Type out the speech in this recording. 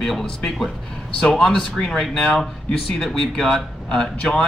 Be able to speak with. So on the screen right now, you see that we've got John.